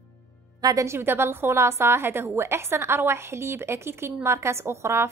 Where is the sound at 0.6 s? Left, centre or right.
Right.